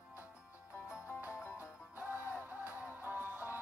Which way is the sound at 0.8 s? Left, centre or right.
Left.